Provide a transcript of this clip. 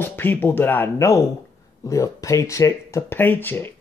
People that I know live paycheck to paycheck.